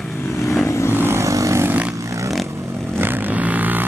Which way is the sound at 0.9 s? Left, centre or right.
Right.